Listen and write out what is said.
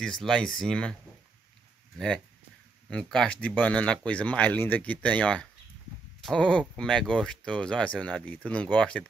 Isso lá em cima, né? Um cacho de banana, a coisa mais linda que tem, ó. Oh, como é gostoso, ó, seu Nadir. Tu não gosta de